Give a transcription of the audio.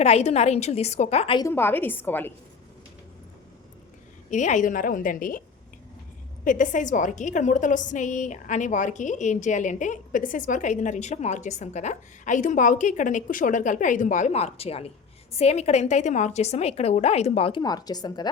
ఇక్కడ 5.5 ఇంచులు తీసుకోక 5.25 తీసుకోవాలి. ఇది 5.5 ఉందండి. పెద్ద సైజ్ వారికి ఇక్కడ ముడతలు వస్తున్నాయి అనే వారికి ఏం చేయాలి అంటే, పెద్ద సైజ్ వారికి 5.5 ఇంచులకు మార్క్ చేస్తాం కదా, 5.25కి ఇక్కడ నెక్ షోల్డర్ కలిపి 5.25 మార్క్ చేయాలి. సేమ్ ఇక్కడ ఎంత అయితే మార్క్ చేస్తామో ఇక్కడ కూడా 5.25కి మార్క్ చేస్తాం కదా.